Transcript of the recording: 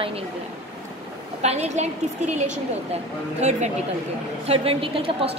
Pineal gland. Pineal gland किसके relation में होता है? थर्ड वेंट्रिकल के। थर्ड वेंट्रिकल का।